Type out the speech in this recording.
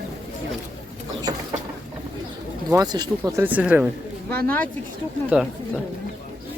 20 штук на 30 гривень. 12 штук на 30 гривень.